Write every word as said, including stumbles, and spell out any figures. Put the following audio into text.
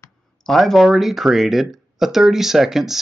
I've already created a thirty second.